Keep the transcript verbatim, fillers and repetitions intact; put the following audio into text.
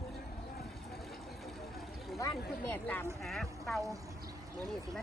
หมู่บ้านคุณแม่ตามหาเต่า มื้อนี้สิมา